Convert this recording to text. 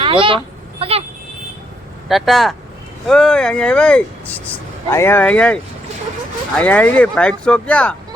તો ટાટા. ઓય, અહીંયા આય ભાઈ, અહીંયા અહીંયા અહીંયા આવી. ભાઈ, છો ક્યાં?